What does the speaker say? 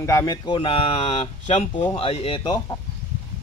Ang gamit ko na shampoo ay ito.